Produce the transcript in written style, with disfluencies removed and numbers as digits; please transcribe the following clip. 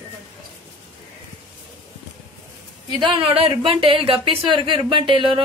இதான் என்னோட ribbon tail கப்பீஸும் இருக்கு, ரிப்பன் டெய்லரும்.